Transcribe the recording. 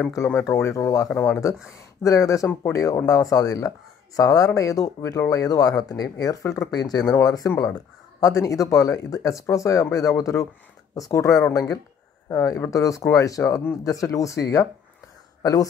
Kilometre ഓടിയിട്ടുള്ള വാഹനമാണിത്. ഇതിലേകദേശം പൊടി ഉണ്ടാകാൻ സാധ്യതയില്ല. സാധാരണ ഏത് വീട്ടിലുള്ള ഏത് വാഹനത്തിന്റെയും air filter clean ചെയ്യുന്നതിന് വളരെ സിമ്പിളാണ്. അതിന് ഇതുപോലെ ഇത് എസ്പ്രസോ ആകുമ്പോൾ ഇതേപോലത്തെ ഒരു സ്ക്രൂ ഡ്രൈവർ ഉണ്ടെങ്കിൽ ഇവിടുത്തെ ഒരു സ്ക്രൂ അഴിച്ച് അത് ജസ്റ്റ് ലൂസ് ചെയ്യുക. ആ ലൂസ്.